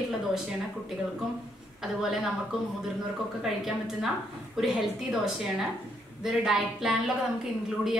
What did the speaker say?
ദോശയാണ്. കുട്ടികൾക്കും അതുപോലെ നമുക്കും മുതിർന്നവർക്കൊക്കെ കഴിക്കാൻ പറ്റുന്ന ഒരു ഹെൽത്തി ദോശയാണ്. ഇതൊരു ഡയറ്റ് പ്ലാനിലൊക്കെ നമുക്ക് ഇൻക്ലൂഡ് ചെയ്യാൻ.